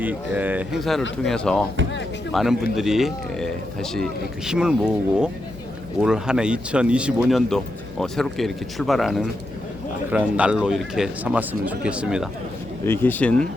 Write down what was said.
행사를 통해서 많은 분들이 다시 그 힘을 모으고 올 한 해 2025년도 새롭게 이렇게 출발하는 그런 날로 이렇게 삼았으면 좋겠습니다. 여기 계신